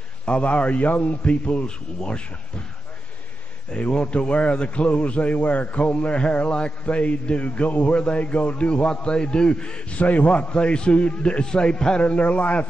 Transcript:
of our young people's worship. They want to wear the clothes they wear, comb their hair like they do, go where they go, do what they do, say what they say, pattern their life.